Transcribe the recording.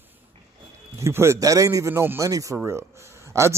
He put, that ain't even no money for real. I